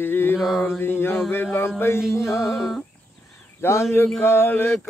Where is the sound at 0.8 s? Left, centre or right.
Left.